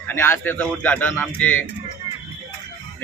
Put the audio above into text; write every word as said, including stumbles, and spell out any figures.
आणि आज त्याचं उद्घाटन आमचे.